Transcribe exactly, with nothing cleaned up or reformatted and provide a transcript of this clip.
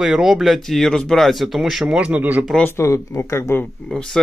І роблять, і розбираються, тому що можна дуже просто, ну, как би, все.